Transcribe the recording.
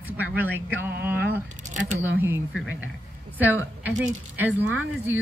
Where we're like, oh, that's a low-hanging fruit right there. So I think as long as you